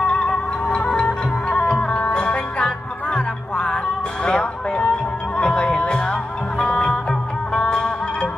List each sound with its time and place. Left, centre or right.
0.7 s music: left